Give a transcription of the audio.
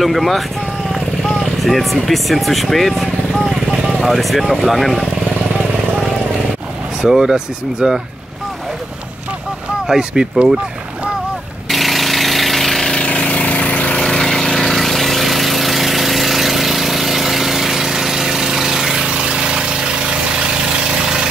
Gemacht. Sind jetzt ein bisschen zu spät, aber das wird noch langen. So, das ist unser Highspeed-Boot.